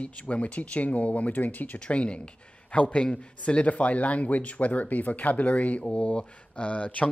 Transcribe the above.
when we're teaching or when we're doing teacher training, helping solidify language, whether it be vocabulary or